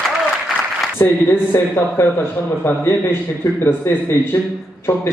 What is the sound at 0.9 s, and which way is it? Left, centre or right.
A woman's voice, left.